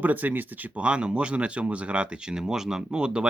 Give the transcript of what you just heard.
це місце чи погано, можна на цьому зіграти чи не можна. Ну, от давай.